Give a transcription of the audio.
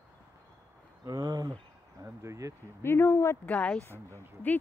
I'm the Yeti. You know what, guys? I'm dangerous. They